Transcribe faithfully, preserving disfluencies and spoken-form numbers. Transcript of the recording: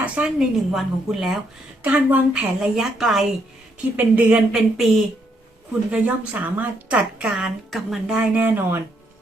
สั้นในหนึ่งวันของคุณแล้ว การวางแผนระยะไกลที่เป็นเดือนเป็นปี คุณก็ย่อมสามารถจัดการกับมันได้แน่นอน